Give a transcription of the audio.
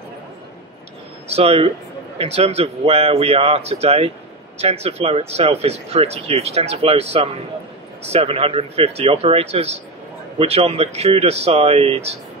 So in terms of where we are today, TensorFlow itself is pretty huge. TensorFlow is some 750 operators, which on the CUDA side